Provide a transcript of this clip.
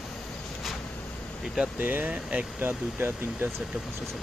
এটাতে একটা, দুইটা, তিনটা, চারটা, পাঁচটা, ছয়টা।